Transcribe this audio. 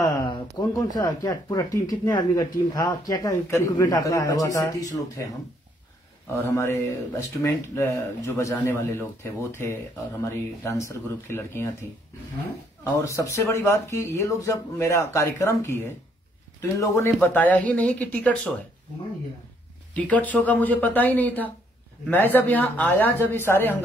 कौन कौन सा, क्या पूरा टीम, कितने आदमी का टीम था, क्या क्या इक्विपमेंट आपका आया हुआ था? 25 से 30 लोग थे हम, और हमारे इंस्ट्रूमेंट जो बजाने वाले लोग थे वो थे, और हमारी डांसर ग्रुप की लड़कियां थी। और सबसे बड़ी बात कि ये लोग जब मेरा कार्यक्रम किए तो इन लोगों ने बताया ही नहीं कि टिकट शो है। टिकट शो का मुझे पता ही नहीं था। मैं जब यहाँ आया, जब ये सारे।